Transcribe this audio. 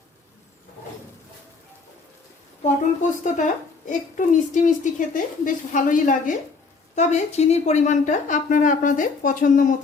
পটল পোস্তটা একটু মিষ্টি মিষ্টি খেতে বেশ ভালোই লাগে, তবে চিনির পরিমাণটা আপনারা আপনাদের পছন্দ মতো।